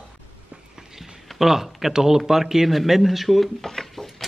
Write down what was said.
Voilà, ik heb toch al een paar keer in het midden geschoten.